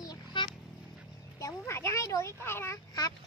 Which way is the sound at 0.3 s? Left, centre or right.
Left.